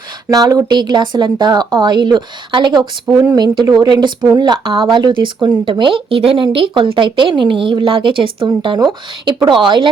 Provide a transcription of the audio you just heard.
4 tea గ్లాసులంత oil, అలాగే ఒక spoon మెంతులు, 2 స్పూన్ల ఆవాలు తీసుకుంటమే. ఇదేనండి కొలత అయితే నేను ఇలాగే చేస్తూ ఉంటాను. ఇప్పుడు ఆయిల్.